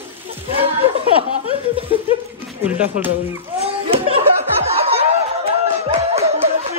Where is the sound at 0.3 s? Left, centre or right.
Right.